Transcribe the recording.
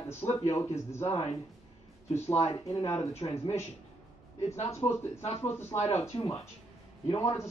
The slip yoke is designed to slide in and out of the transmission. It's not supposed to slide out too much. You don't want it to